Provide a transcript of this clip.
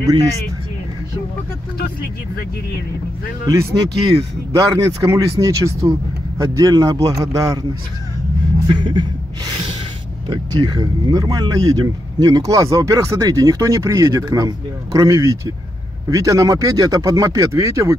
Брист. Кто следит за деревьями? Лесники, Дарницкому лесничеству отдельная благодарность. Так, тихо, нормально едем. Не, ну класс. Во-первых, смотрите, никто не приедет к нам, кроме Вити. Витя на мопеде, это под мопед, видите, вы?